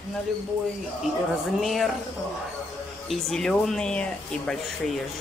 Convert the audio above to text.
На любой размер, и зеленые, и большие.